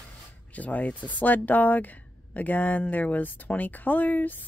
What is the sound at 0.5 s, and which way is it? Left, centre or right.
Speech, left.